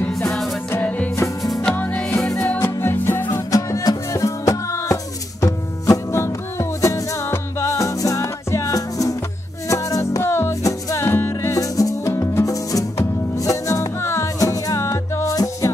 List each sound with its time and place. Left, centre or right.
0.7 s music: left
3.5 s music: left
5.4 s music: left
10.2 s music: left
10.6 s music: left
11.1 s music: left
11.5 s music: left
14.4 s music: left